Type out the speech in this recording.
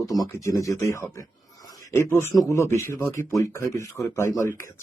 তোমাকে জেনে যেতেই হবে। এই প্রশ্নগুলো বেশিরভাগই পরীক্ষায়, বিশেষ করে প্রাইমারির ক্ষেত্রে।